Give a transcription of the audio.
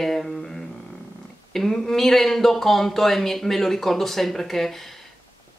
E mi rendo conto e me lo ricordo sempre che